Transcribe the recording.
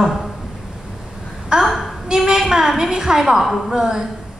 เอ้า นี่เมฆมาไม่มีใครบอกรุ้งเลย